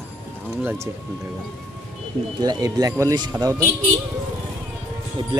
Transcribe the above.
দারুণ লাগছে। এই ব্ল্যাক বললি সাদা হতো।